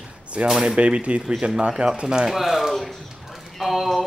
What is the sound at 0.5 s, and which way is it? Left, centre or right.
Speech, centre.